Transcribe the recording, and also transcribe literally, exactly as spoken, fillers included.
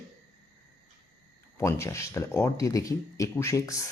পঞ্চাশ। তাহলে অর দিয়ে দেখি, একুশ এক্স।